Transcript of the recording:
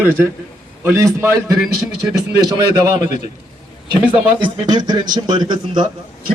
Sürece Ali İsmail direnişin içerisinde yaşamaya devam edecek. Kimi zaman ismi bir direnişin barikatında,